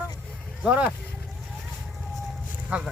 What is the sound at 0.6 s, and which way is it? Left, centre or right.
Speech, centre.